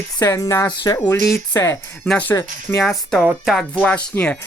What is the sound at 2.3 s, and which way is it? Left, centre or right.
Speech, left.